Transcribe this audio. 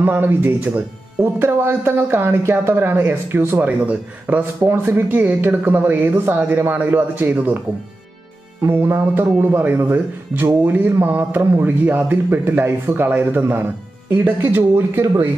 അന്നാണ് വിജയിച്ചത്. ഉത്തരവാദിത്തങ്ങൾ കാണിക്കാത്തവരാണ് എക്സ്ക്യൂസ് പറയുന്നത്. റെസ്പോൺസിബിലിറ്റി ഏറ്റെടുക്കുന്നവർ ഏത് സാഹചര്യമാണെങ്കിലും അത് ചെയ്തു തീർക്കും. മൂന്നാമത്തെ റൂള് പറയുന്നത് ജോലിയിൽ മാത്രം മുഴുകി അതിൽപ്പെട്ട് ലൈഫ് കളയരുതെന്നാണ്. ഇടയ്ക്ക് ജോലിക്കൊരു ബ്രേക്ക്.